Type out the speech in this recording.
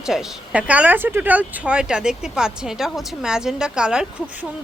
Colour আছে total 6টা, দেখতে পাচ্ছেন। এটা হচ্ছে ম্যাজেন্ডা কালার, খুব সুন্দর।